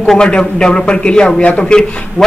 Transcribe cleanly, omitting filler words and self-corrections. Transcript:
Commerce developer के लिए, या तो फिर।